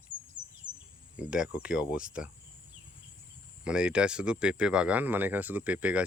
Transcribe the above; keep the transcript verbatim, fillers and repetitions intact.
দেখো কি অবস্থা, মানে এটা শুধু পেঁপে বাগান, মানে এখানে শুধু পেঁপে গাছ।